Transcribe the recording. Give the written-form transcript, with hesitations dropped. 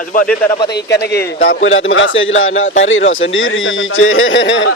Sebab dia tak dapat tarik ikan lagi. Tak apalah, terima kasih je lah. Nak tarik rod sendiri. Cik.